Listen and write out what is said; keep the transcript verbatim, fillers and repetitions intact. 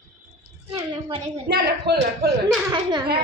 না না, পরে। না না, খোল না, খোল না। না না।